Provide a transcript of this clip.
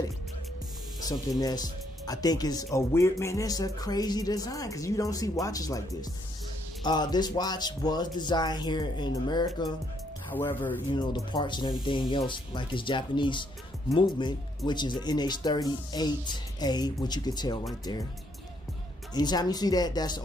Something that's, I think, is a weird, man, that's a crazy design because you don't see watches like this. This watch was designed here in America. However, you know, the parts and everything else, like its Japanese movement, which is an NH38A, which you can tell right there. Anytime you see that, that's the